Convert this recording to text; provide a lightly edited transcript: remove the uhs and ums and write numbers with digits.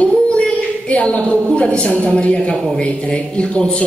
Comune e alla Procura di Santa Maria Capua Vetere. Il